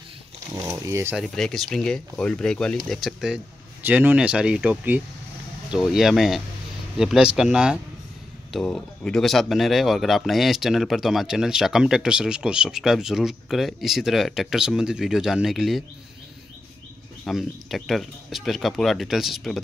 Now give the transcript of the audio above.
और ये सारी ब्रेक स्प्रिंग है, ऑयल ब्रेक वाली, देख सकते हैं, जेन्युइन है सारी टॉप की। तो ये हमें रिप्लेस करना है, तो वीडियो के साथ बने रहे। और अगर आप नए हैं इस चैनल पर तो हमारे चैनल शाकम ट्रैक्टर सर्विस को सब्सक्राइब ज़रूर करें। इसी तरह ट्रैक्टर संबंधित वीडियो जानने के लिए हम ट्रैक्टर स्पेयर का पूरा डिटेल्स इस पर।